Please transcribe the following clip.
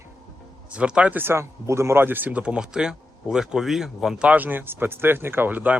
Звертайтеся, будемо раді всім допомогти. Легкові, вантажні, спецтехніка, оглядаємо.